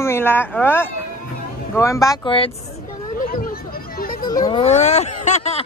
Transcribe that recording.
Mila. Oh, going backwards. Oh.